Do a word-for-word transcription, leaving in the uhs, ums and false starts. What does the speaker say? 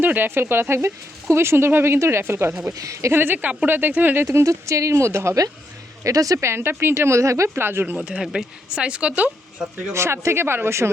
Raffle করা থাকবে, খুবই সুন্দরভাবে কিন্তু র্যাফেল করা থাকবে। এখানে যে কাপড়টা দেখতে পাবেন, এটা কিন্তু চেরির মধ্যে হবে। এটা হচ্ছে প্যান্টটা প্রিন্টের মধ্যে থাকবে, প্লাজোর মধ্যে থাকবে। সাইজ কত? সাত থেকে সাত থেকে বারো বছর।